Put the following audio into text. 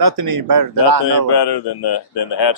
Nothing any better that I Nothing any know of. better than the hatch.